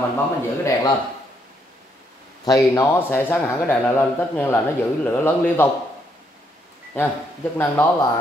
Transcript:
Mình bấm mình giữ cái đèn lên thì nó sẽ sáng hẳn cái đèn này lên, tất nhiên là nó giữ lửa lớn liên tục nha. Chức năng đó là.